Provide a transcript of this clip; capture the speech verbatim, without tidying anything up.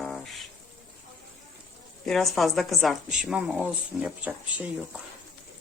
Biraz fazla kızartmışım ama olsun, yapacak bir şey yok.